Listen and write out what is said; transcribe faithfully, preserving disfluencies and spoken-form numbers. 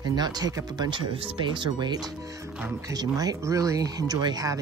and not take up a bunch of space or weight, um, 'cause you might really enjoy having.